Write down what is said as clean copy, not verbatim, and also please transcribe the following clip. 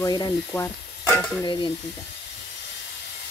Voy a ir a licuar los ingredientes ya.